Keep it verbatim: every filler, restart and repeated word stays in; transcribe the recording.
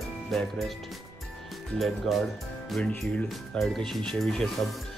Back rest, leg guard, windshield, side के शीशे वीशे सब।